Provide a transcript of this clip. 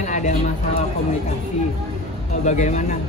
Ada masalah komunikasi, bagaimana?